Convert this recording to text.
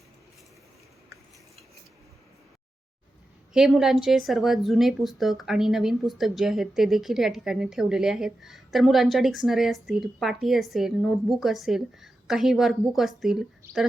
हे मुलांचे सर्वात जुने पुस्तक आणि नवीन पुस्तक जे आहेत ते देखील या ठिकाणी ठेवलेले आहेत. तर मुलांच्या डिक्शनरी असतील, पाटी असेल, नोटबुक असेल, काही वर्कबुक असतील तर.